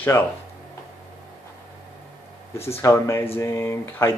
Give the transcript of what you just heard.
Shelf. This is how amazing high